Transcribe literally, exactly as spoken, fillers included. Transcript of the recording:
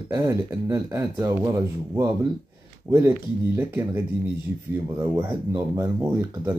Un، لأن ال un تا هو راه jouable، ولكن الا كان غادي يجي فيهم غير واحد normalement يقدر.